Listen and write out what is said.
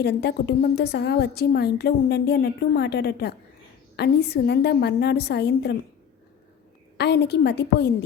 మీరంతా కుటుంబంతో సహా వచ్చి మా ఇంట్లో ఉండండి అన్నట్లు మాటాడట అని సునంద మర్నాడు సాయంత్రం. ఆయనకి మతిపోయింది.